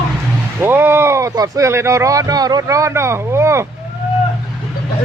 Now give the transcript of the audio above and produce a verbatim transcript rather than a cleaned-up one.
โอ้ถอดเสื้อเลยเนาะร้อนเนาะรถร้อนเนาะโอ้